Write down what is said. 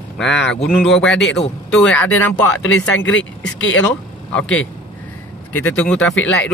Ha, Gunung Dua Beradik tu. Tu ada nampak tulisan Greek sikit tu. Okey. Kita tunggu traffic light.